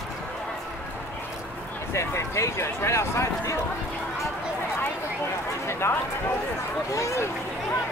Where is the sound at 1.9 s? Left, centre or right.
Left.